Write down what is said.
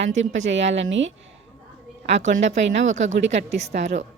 శాంతింపజేయాలని ఆ కొండపైన ఒక గుడి కట్టిస్తారు.